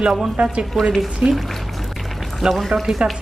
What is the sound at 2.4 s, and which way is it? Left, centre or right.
Speech, centre.